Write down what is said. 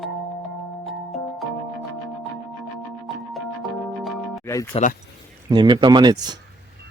Guys, चला, नेहमीप्रमाणेच.